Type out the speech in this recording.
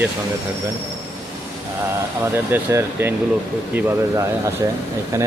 সঙ্গে থাকবেন। আমাদের দেশের ট্রেনগুলো কীভাবে যায় আসে এখানে।